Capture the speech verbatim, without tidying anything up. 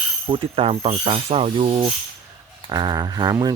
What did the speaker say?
ผู้ติดตามต้องตาเศร้าอยู่ อ่าหาหมื่น